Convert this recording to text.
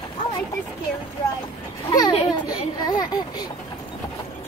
I like this carriage ride.